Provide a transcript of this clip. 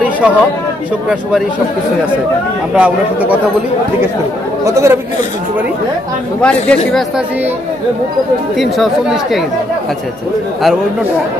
সহ শুকনা সুপারি সবকিছুই আছে। আমরা ওনার সাথে কথা বলি, জিজ্ঞেস করি কত করে বিক্রি করছেন সুপারি? সুপারি দেশি ব্যস্ত আছি 340 টাকা কেজি। আচ্ছা আচ্ছা, আর অন্যটা?